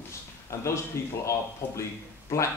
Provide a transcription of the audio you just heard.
And those people are probably black.